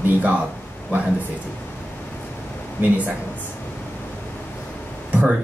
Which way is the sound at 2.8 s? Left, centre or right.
Right.